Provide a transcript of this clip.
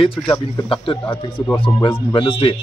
Which have been conducted, I think so it was from Wednesday.